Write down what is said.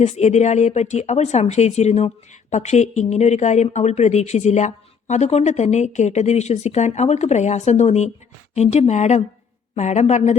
എതിരാളിയെപ്പറ്റി അവൾ സംശയിച്ചിരുന്നു. പക്ഷേ ഇങ്ങനെയൊരു കാര്യം അവൾ പ്രതീക്ഷിച്ചില്ല. അതുകൊണ്ട് തന്നെ കേട്ടത് വിശ്വസിക്കാൻ അവൾക്ക് പ്രയാസം തോന്നി. എന്റെ മാഡം പറഞ്ഞത്.